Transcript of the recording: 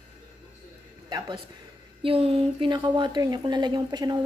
Tapos, yung pinaka-water niya, kung lalagyan mo pa siya ng